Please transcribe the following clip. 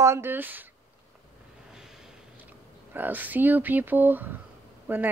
On this. I'll see you people when I.